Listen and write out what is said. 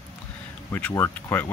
which worked quite well.